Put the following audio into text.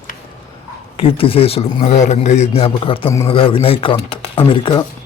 కీర్తిశేషులు మునగా రంగయ్య జ్ఞాపకార్థం మునగా వినయ్ కాంత్, అమెరికా.